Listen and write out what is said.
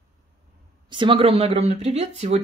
Всем огромный-огромный привет! Сегодня